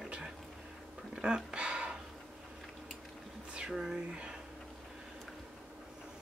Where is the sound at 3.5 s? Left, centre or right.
Centre.